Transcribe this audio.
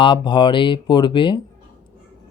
ভরে পড়বে।